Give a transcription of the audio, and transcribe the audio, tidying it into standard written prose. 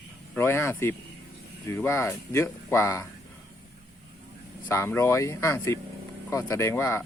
150 หรือว่าเยอะกว่า 350 ก็แสดงว่า